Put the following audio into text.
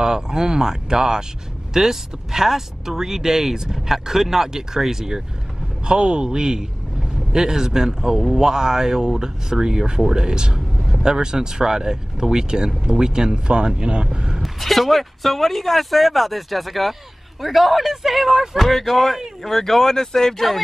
Oh my gosh. The past 3 days could not get crazier. Holy, it has been a wild 3 or 4 days. Ever since Friday, the weekend fun, you know. So what do you guys say about this, Jessica? We're going to save our friend We're going to save James.